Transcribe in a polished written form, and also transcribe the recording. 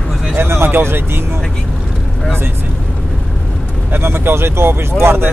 É mesmo aquele jeitinho. Aqui? Sim, sim. É mesmo aquele jeito, óbvio de guarda.